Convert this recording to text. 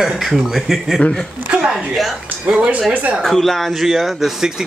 Kool-Aid. Colandrea. Yeah. Where's that? Colandrea, the 60